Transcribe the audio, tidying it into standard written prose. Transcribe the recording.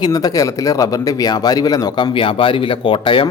ഇന്നത്തെ കേരളത്തിലെ റബ്ബറിന്റെ വ്യാപാരി വില നോക്കാം. വ്യാപാരി വില കോട്ടയം.